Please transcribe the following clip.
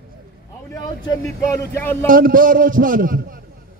አውሊያዎች የሚባሉት የአላህን ባሮች ማለት ነው።